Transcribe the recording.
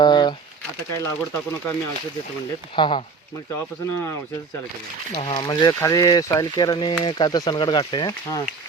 आता काय लागवड टाकू नका, मी औषध देतो म्हणले. हां हां मग तेव्हापासून औषध चालू केलं. हां, म्हणजे खाली सॉईल केअर आणि काय तर सनगड घातले. हां.